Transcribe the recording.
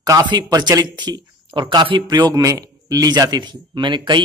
काफी प्रचलित थी और काफी प्रयोग में ली जाती थी। मैंने कई